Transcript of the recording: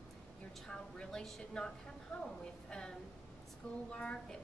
Your child really should not come home with schoolwork that